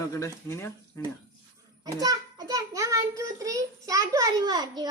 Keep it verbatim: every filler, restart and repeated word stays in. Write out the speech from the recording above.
നോക്കണ്ടേ? ഇങ്ങനെയാ, ഇങ്ങനെയാ. അച്ഛാ, അച്ഛാ, ഞാൻ one two three start പറയുമ്പോ.